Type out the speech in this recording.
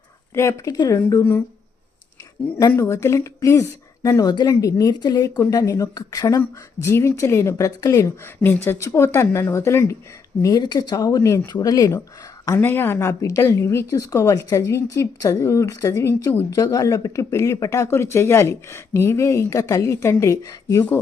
రేపటికి రెండూను. నన్ను వదలండి ప్లీజ్, నన్ను వదలండి. నీరజ లేకుండా నేను ఒక్క క్షణం జీవించలేను, బ్రతకలేను. నేను చచ్చిపోతాను, నన్ను వదలండి. నీరజ చావు నేను చూడలేను. అన్నయ్య, నా బిడ్డలు నువ్వే చూసుకోవాలి. చదివించి చదివించి ఉద్యోగాల్లో పెట్టి పెళ్లి పటాకులు చేయాలి. నీవే ఇంకా తల్లి తండ్రి. యుగో.